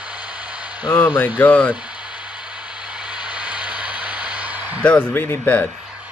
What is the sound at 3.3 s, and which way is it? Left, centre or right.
Vehicle, right.